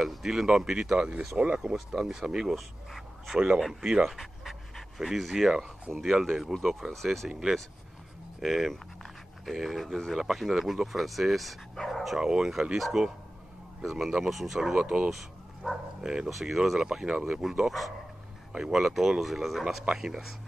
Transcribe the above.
Dile vampirita, diles, hola, ¿cómo están mis amigos? Soy la vampira. Feliz Día Mundial del Bulldog Francés e Inglés. Desde la página de Bulldog Francés, Chao en Jalisco, les mandamos un saludo a todos los seguidores de la página de Bulldogs, a igual a todos los de las demás páginas.